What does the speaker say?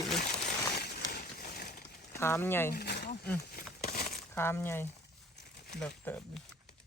ขามันใหญ่ ขามันใหญ่ เลิกเติบอยู่